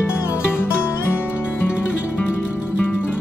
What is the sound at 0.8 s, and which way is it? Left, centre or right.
Music, left.